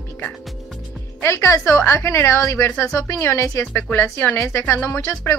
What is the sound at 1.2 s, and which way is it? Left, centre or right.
A woman's voice, left.